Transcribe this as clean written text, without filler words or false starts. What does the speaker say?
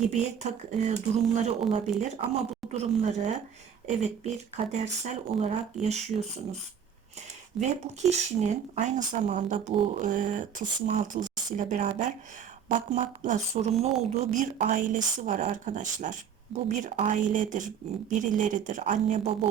Gibi durumları olabilir ama bu durumları evet bir kadersel olarak yaşıyorsunuz. Ve bu kişinin aynı zamanda bu tılsım altılısıyla beraber bakmakla sorumlu olduğu bir ailesi var arkadaşlar. Bu bir ailedir, birileridir, anne baba.